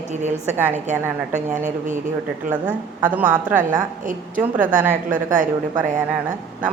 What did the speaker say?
Materials കാണിക്കാനാണ് കേട്ടോ ഞാനൊരു വീഡിയോ ഇട്ടിട്ടുള്ളത്. അതുമാത്രമല്ല, ഏറ്റവും പ്രധാനമായിട്ടുള്ളൊരു കാര്യം കൂടി പറയാനാണ്.